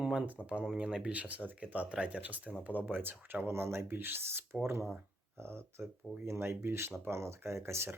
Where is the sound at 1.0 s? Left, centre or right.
Right.